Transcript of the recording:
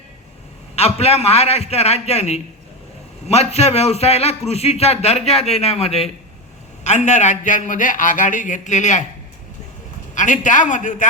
आपल्या महाराष्ट्र राज्याने मत्स्य व्यवसायाला कृषीचा दर्जा देण्यामध्ये अन्य राज्यांमध्ये आघाडी घेतलेली आहे आणि त्यामध्ये.